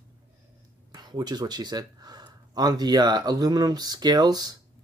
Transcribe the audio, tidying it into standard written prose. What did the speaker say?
Which is what she said. On the aluminum scales.